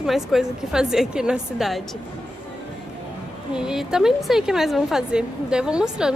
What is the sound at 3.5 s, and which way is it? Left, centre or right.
Speech, centre.